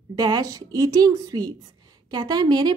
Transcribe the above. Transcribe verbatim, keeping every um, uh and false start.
dash eating sweets. कहता है मेरे।